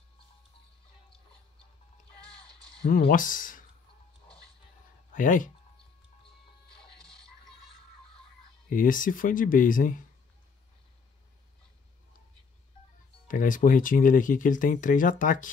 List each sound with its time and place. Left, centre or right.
2.8 s speech: left
5.1 s speech: left
8.6 s speech: left
13.3 s speech: left